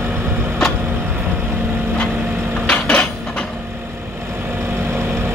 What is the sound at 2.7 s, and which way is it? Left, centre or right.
Cutlery, left.